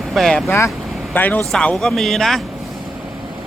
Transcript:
แบบนะไดโนเสาร์ก็มีนะ